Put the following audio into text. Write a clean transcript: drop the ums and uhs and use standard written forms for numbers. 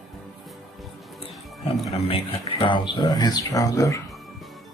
I'm gonna make a trouser, his trouser.